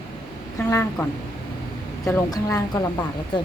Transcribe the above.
ข้างล่างก่อน จะลงข้างล่างก็ลำบากเหลือเกิน